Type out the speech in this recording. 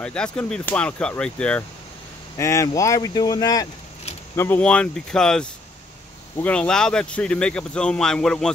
All right, that's going to be the final cut right there. And why are we doing that? Number one, because we're going to allow that tree to make up its own mind what it wants.